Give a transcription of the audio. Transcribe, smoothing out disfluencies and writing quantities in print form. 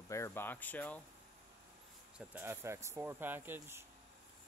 Bare box shell. It's got the FX4 package.